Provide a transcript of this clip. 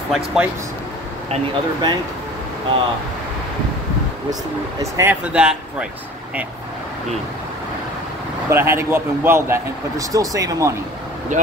Flexpipes, and the other bank is half of that price. Half. But I had to go up and weld that, but they're still saving money.